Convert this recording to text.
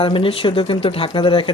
4 minute শুধু কিন্তু ঢাকনাতে রেখে।